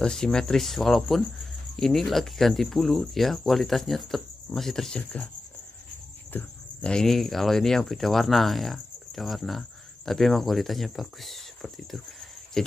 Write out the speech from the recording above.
simetris, walaupun ini lagi ganti bulu ya, kualitasnya tetap masih terjaga itu. Nah ini kalau ini yang beda warna ya, beda warna, tapi emang kualitasnya bagus seperti itu. Jadi.